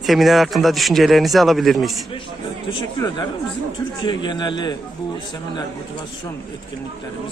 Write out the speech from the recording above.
Seminer hakkında düşüncelerinizi alabilir miyiz? Teşekkür ederim. Bizim Türkiye geneli bu seminer motivasyon etkinliklerimiz.